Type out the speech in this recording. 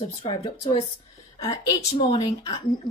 Subscribed up to us. Each morning at